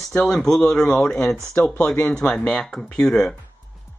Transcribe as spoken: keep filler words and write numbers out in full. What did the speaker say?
Still in bootloader mode, and it's still plugged into my Mac computer.